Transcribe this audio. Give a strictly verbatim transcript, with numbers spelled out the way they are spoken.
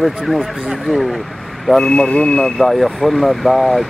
چې موږ پسې ځو، دا لمرونه، دا یخونه، دا.